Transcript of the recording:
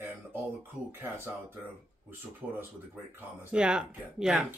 And all the cool cats out there who support us with the great comments that we get. Thank